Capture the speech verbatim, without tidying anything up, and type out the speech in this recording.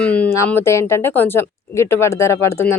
అమ్మితే ఏంటంటే కొంచెం గిట్టుబాటు ధర పడుతుంది.